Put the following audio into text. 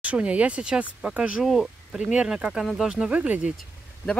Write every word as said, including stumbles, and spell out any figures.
Шуня, я сейчас покажу примерно, как оно должно выглядеть. Давай.